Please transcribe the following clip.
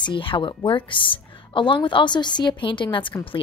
See how it works, along with also see a painting that's complete.